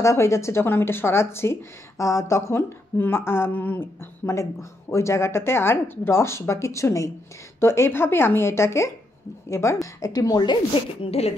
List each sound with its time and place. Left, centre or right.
0.0 s speech: left
4.4 s a woman's voice: left
10.4 s speech: left